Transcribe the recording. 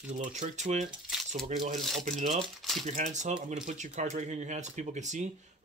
There's a little trick to it. So we're going to go ahead and open it up. Keep your hands up. I'm going to put your cards right here in your hands so people can see.